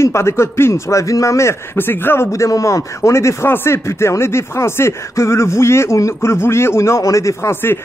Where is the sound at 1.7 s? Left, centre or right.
Left.